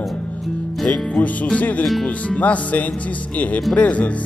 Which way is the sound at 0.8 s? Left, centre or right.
Left.